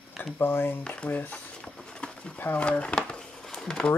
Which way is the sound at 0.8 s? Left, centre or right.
Centre.